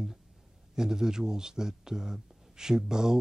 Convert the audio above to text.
Individuals that shoot bow.